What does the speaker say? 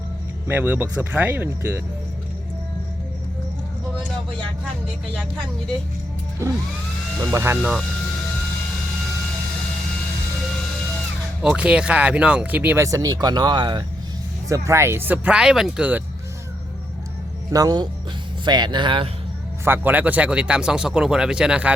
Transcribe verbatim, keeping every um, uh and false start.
แม่เวอร์บอกเซอร์ไพรส์วันเกิด บ่แม่นว่าบ่อยากทันเด้ก็อยากทันอยู่เด้ มันบ่ทันเนาะโอเคค่ะ พี่น้อง คลิปนี้ไว้สนิทก่อนเนาะเอ่อเซอร์ไพรส์เซอร์ไพรส์วันเกิด น้องแฝดนะฮะ ฝากกดไลค์กดแชร์กดติดตามซองสกุลพล Official นะคะ